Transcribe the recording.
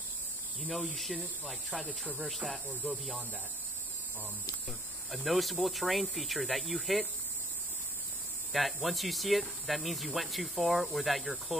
You know you shouldn't like try to traverse that or go beyond that. A noticeable terrain feature that you hit, that once you see it, that means you went too far or that you're close.